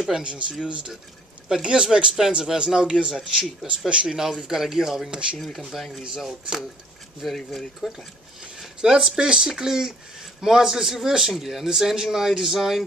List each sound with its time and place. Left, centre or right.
0.2 s a man's voice: right
5.1 s a man's voice: right
5.6 s speech: centre
7.2 s speech: centre
8.4 s speech: centre